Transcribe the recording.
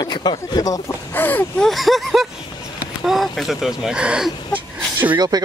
Car. I thought that was my car. Should we go pick